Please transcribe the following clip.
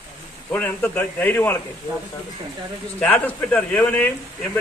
చూడండి ఎంత ధైర్యం వాళ్ళకి. స్టేటస్ పెట్టారు. ఏమని ఏం?